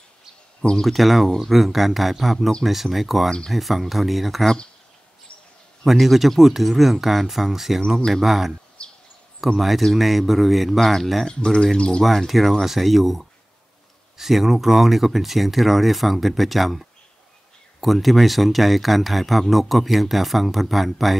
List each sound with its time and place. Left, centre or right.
0.8 s speech: centre
5.9 s speech: centre
8.8 s a sound: left
9.6 s speech: centre
11.2 s speech: centre
12.0 s speech: centre